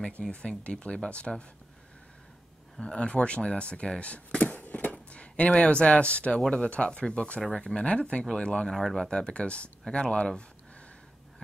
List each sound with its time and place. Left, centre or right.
0.3 s speech: left
2.8 s speech: left
4.4 s a sound: left
4.9 s speech: left
8.6 s speech: centre
9.1 s speech: left